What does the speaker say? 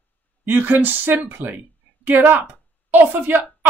You can simply get up off of your